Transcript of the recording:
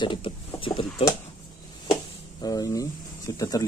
Jadi dibentuk ini sudah terlihat.